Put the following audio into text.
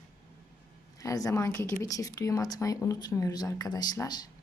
Her zamanki gibi çift düğüm atmayı unutmuyoruz arkadaşlar.